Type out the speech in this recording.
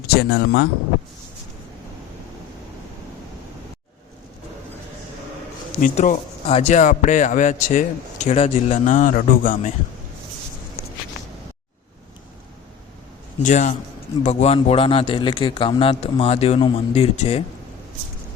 ચેનલમાં. મિત્રો, આજે આપણે આવ્યા છે ખેડા જિલ્લાના રઢુ ગામે, જ્યાં ભગવાન ભોળાનાથ એટલે કે કામનાથ મહાદેવનું મંદિર છે.